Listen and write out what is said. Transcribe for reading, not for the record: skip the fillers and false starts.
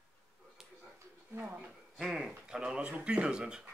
Ja. Kann auch was Lupine sind.